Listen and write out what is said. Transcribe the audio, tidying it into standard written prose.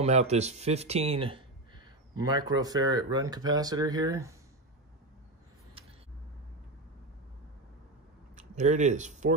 Out this 15 microfarad run capacitor here. There it is, 4.